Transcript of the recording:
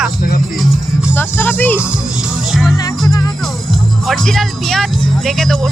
10 টাকা piece. Original পেঁয়াজ রেখে দেবো।